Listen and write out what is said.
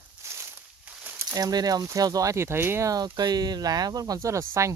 Em lên em theo dõi thì thấy cây lá vẫn còn rất là xanh.